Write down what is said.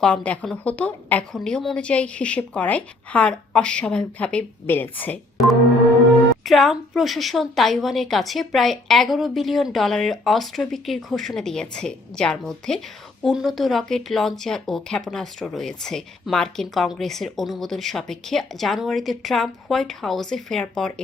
কম দেখানো হতো। এখন নিয়ম অনুযায়ী হিসেব করায় হার অস্বাভাবিকভাবে বেড়েছে। ট্রাম্প প্রশাসন তাইওয়ানের কাছে প্রায় 11 বিলিয়ন ডলারের অস্ত্র বিক্রির ঘোষণা দিয়েছে, যার মধ্যে উন্নত রকেট লঞ্চার ও ক্ষেপণাস্ত্র রয়েছে। মার্কিন কংগ্রেসের অনুমোদন সাপেক্ষে জানুয়ারিতে ট্রাম্প হোয়াইট হাউসে ফেরার পর।